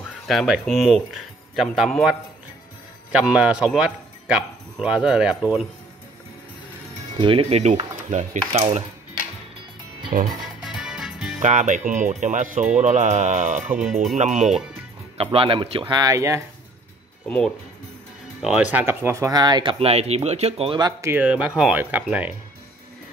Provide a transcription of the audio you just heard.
K701 180W, 160W cặp loa rất là đẹp luôn. Lưới nước đầy đủ. Đây phía sau này. K701 cho mã số đó là 0451. Cặp loa này 1,2 triệu nhá. Có 1. Rồi sang cặp số 2, cặp này thì bữa trước có cái bác kia bác hỏi cặp này.